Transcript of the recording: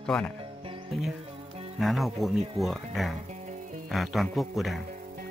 Các bạn ạ. Nhé. Ngán họp hội nghị của Đảng, toàn quốc của Đảng.